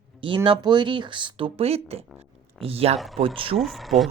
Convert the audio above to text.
І на поріг ступити, як почув.